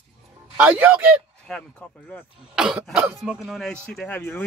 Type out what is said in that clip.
Are you get? Having coughing left. I be smoking on that shit that have you.